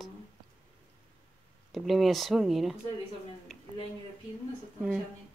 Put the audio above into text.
Det blir mer svung i det. Och så är det liksom en längre pinne så att man känner inte.